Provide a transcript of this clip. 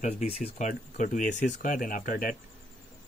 Plus BC square equal to AC square. Then after that,